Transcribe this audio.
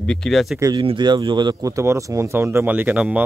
বিক্রি আছে, কেউ যদি নিতে যাও যোগাযোগ করতে পারো। সুমন সাউন্ডের মালিকের নাম্বার।